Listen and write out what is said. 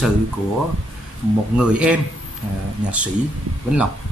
Sự của một người em, nhạc sĩ Vĩnh Lộc.